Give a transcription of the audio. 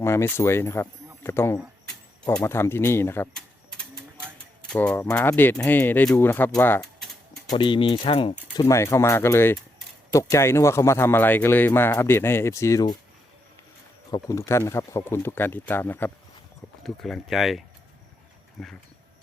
มาไม่สวยนะครับ ก็ต้อง ออกมาทำที่นี่นะครับ ก็มาอัปเดตให้ได้ดูนะครับว่า พอดีมีช่างชุดใหม่เข้ามาก็เลย ตกใจนึกว่าเขามาทำอะไรก็เลยมาอัปเดตให้ FC ดู ขอบคุณทุกท่านนะครับ ขอบคุณทุกการติดตามนะครับ ขอบคุณทุกกำลังใจ นะครับ